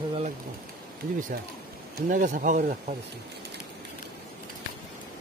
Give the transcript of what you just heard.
লাগিব, বুজি পাইছা? ধুনীয়াকৈ চাফা কৰি ৰাখিব দিছে।